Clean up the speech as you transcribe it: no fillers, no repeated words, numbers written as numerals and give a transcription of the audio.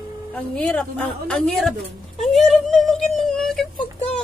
Ang hirap, ang hirap. Ang hirap lulukin ng aking pagkain.